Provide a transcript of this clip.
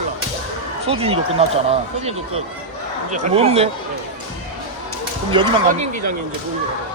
소준이도 끝났잖아. 서진도 끝. 이제 뭐 없네. 그럼 여기만 가면. 경기장에 이제 모이는 거죠.